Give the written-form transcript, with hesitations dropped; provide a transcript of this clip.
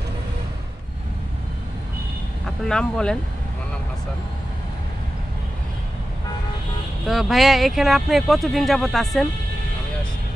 আপনার নাম বলেন। আমার নাম হাসান। তো ভাইয়া, এখানে আপনি কতদিন যাবত আছেন? আমি।